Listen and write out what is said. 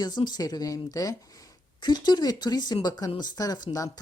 Yazım serüvenimde Kültür ve Turizm Bakanımız tarafından.